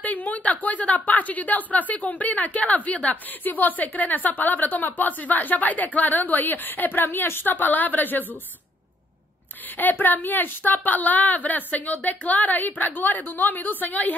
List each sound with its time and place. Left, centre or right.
0.0 s a woman's voice: left
7.5 s a woman's voice: left
9.8 s a woman's voice: left